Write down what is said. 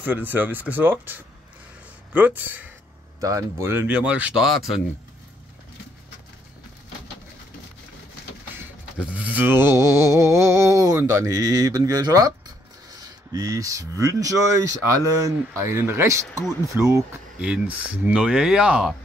Für den Service gesorgt. Gut, dann wollen wir mal starten. So, und dann heben wir schon ab. Ich wünsche euch allen einen recht guten Flug ins neue Jahr.